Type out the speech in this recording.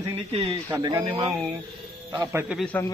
Sing niki gandengane mau. Tak obati pisan.